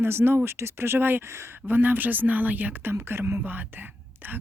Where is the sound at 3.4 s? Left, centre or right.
Right.